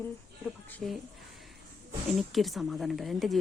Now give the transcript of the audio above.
ഒരു പക്ഷേ എനിക്കൊരു സമാധാനമുണ്ട്. എന്റെ.